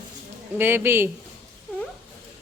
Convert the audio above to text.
Baby.